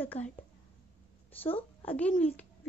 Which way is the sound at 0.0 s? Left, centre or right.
Centre.